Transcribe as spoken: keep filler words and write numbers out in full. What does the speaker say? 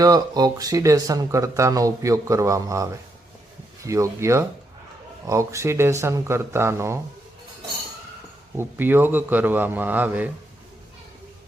Oxidation કર્તાનો ઉપયોગ કરવામાં આવે, યોગ્ય ઓક્સિડેશન કર્તાનો ઉપયોગ કરવામાં આવે.